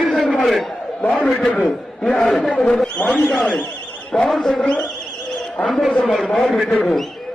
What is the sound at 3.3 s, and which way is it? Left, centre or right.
Speech, left.